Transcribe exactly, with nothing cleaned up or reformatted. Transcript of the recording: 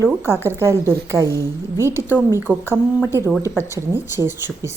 కాకరకాయలు దొరికాయి. వీటితో మీకు కమ్మటి రోటి పచ్చడిని చేసి చూపిస్తాను.